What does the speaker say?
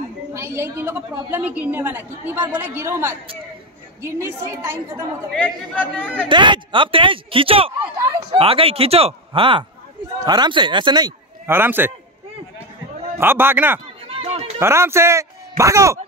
मैं यही तीनों का प्रॉब्लम ही गिरने वाला है। कितनी बार बोला गिरो मत, गिरने से टाइम खत्म हो जाता है। तेज, अब तेज खींचो, आ गई, खींचो। हाँ आराम से, ऐसे नहीं, आराम से। अब भागना, आराम से भागो।